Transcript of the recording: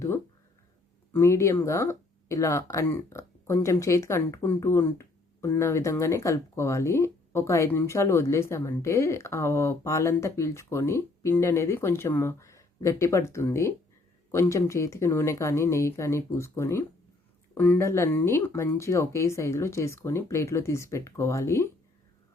మీడియంగా ఇలా కొంచెం చేతికి అంటుకుంటూ ఉన్న విధంగానే కలుపుకోవాలి. ఒక 5 నిమిషాలు వదిలేసామంటే ఆ పాలంతా పీల్చుకొని పిండి అనేది కొంచెం గట్టి పడుతుంది. కొంచెం చేతికి నూనె కానీ నెయ్యి కానీ పూసుకొని ఉండలన్నీ మంచిగా ఒకే సైజులో చేసుకొని ప్లేట్లో తీసి పెట్టుకోవాలి.